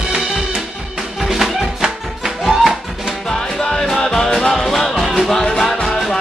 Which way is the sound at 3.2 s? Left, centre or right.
Centre.